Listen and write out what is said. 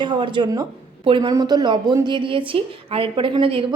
হওয়ার জন্য। পরিমাণ মতো লবণ দিয়ে দিয়েছি। আর এরপর এখানে দিয়ে দেবো।